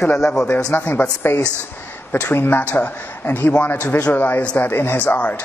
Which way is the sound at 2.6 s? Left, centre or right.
Left.